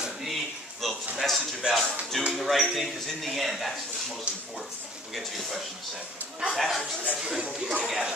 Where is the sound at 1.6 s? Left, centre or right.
Centre.